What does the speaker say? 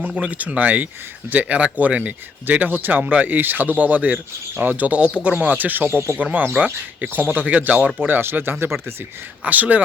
কোনো কিছু নাই যে এরা করেনি। যেটা হচ্ছে আমরা এই সাধু বাবাদের যত অপকর্ম আছে সব অপকর্ম আমরা এই ক্ষমতা থেকে যাওয়ার পরে আসলে জানতে পারতেছি। আসলে।